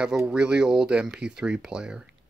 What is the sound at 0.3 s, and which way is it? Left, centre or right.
Speech, centre.